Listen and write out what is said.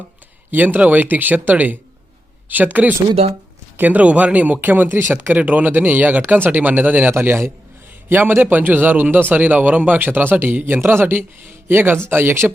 यंत्र, वैयक्तिक शेततळे, शेतकरी सुविधा केंद्र उभारणी, मुख्यमंत्री शेतकरी ड्रोन देणे या घटकांसाठी मान्यता देण्यात आली आहे. यामध्ये 25,000 रुंद सरी वरंबा क्षेत्रासाठी यंत्रासाठी 100.